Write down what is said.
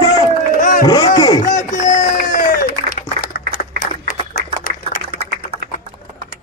Rocky.